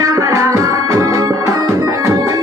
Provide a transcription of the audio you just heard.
Rama Rama.